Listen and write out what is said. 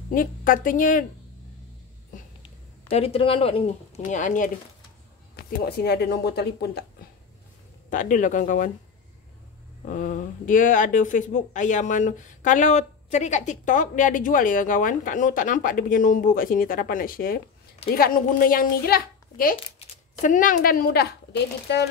Ni katanya dari Terengganu ni. Ni ada. Tengok sini ada nombor telefon tak? Tak adalah kawan-kawan. Dia ada Facebook Ayam Manu. Kalau cari kat TikTok dia ada jual ya kawan-kawan. Kak Noh tak nampak dia punya nombor kat sini, tak dapat nak share. Jadi Kak Noh guna yang ni je lah. Okey. Senang dan mudah. Okey, kita.